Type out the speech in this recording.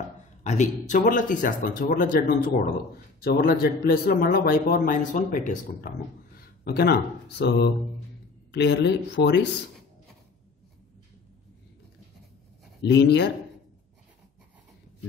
అది చివర్లో తీసేస్తాం, చివర్లో జెడ్ ఉంచకూడదు. చివర్లో జెడ్ ప్లేస్లో మళ్ళీ y power -1 పెట్టేసుకుంటాము. ఓకేనా? So clearly 4 is linear.